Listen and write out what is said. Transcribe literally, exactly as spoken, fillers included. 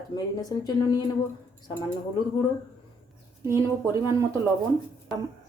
ম্যারিনেশনের জন্য নিয়ে নেব সামান্য হলুদ গুঁড়ো, নিয়ে নেব পরিমাণ মতো লবণ।